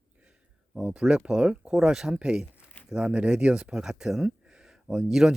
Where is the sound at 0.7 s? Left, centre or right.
Right.